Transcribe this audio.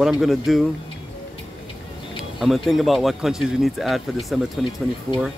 What I'm gonna do, I'm gonna think about what countries we need to add for December 2024.